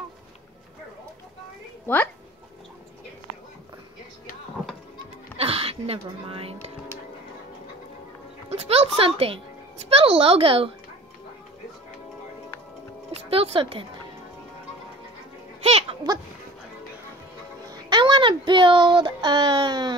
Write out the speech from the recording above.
What? Ah, never mind. Let's build something. Let's build a logo. Let's build something. Hey, what? I want to build.